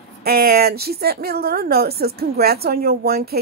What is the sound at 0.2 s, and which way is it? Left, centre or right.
A woman's voice, right.